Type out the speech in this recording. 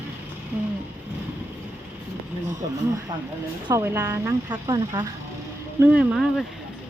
ขอเวลานั่งพักก่อนนะคะ เหนื่อยมากเลย